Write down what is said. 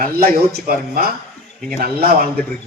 நல்லா யோசிச்சு பாருங்கம்மா, நீங்க நல்லா வாழ்ந்துட்டு இருக்கீங்க.